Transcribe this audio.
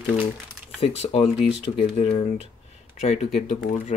To fix all these together and try to get the board